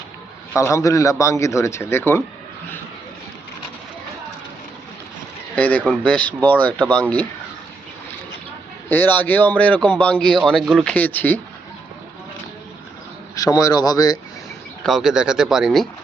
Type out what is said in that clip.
আলহামদুলিল্লাহ বাঙ্গি ধরেছে। দেখুন, এই দেখুন বেশ বড় একটা বাঙ্গি। এর আগেও আমরা এরকম বাঙ্গি অনেকগুলো খেয়েছি, সময়ের অভাবে কাউকে দেখাতে পারিনি।